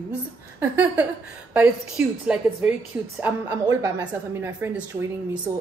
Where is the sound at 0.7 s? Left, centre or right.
Centre.